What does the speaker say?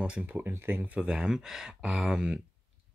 Most important thing for them.